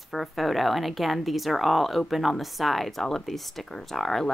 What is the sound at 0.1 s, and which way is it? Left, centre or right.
A woman's voice, centre.